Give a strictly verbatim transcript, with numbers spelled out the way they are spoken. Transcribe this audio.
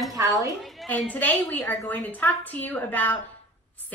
I'm Callie. And today we are going to talk to you about